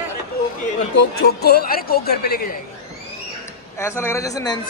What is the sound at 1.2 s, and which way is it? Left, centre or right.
A woman's voice, left.